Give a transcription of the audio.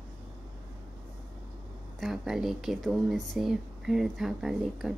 धागा लेके दो में से फिर धागा लेकर।